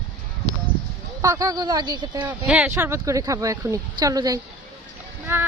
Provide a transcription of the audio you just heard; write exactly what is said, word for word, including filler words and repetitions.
পাকাগুলো আগে খেতে হবে। হ্যাঁ, শরবত করে খাবো এখনই, চলো যাই।